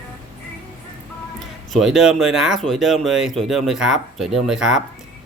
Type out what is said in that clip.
สวยเดิมเลยนะ สวยเดิมเลย สวยเดิมเลยครับ สวยเดิมเลยครับ